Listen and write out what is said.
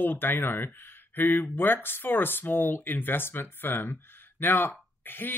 Dano, who works for a small investment firm. Now, he